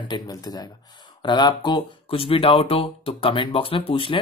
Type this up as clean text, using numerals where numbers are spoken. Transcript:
Content मिलते जाएगा। और अगर आपको कुछ भी डाउट हो तो कमेंट बॉक्स में पूछ लें।